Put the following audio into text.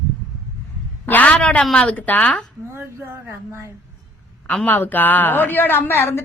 யாரோட அம்மாவுக்கு தான்? மோடியோட அம்மா. அம்மாவுக்கா? மோடியோட அம்மா இறந்து.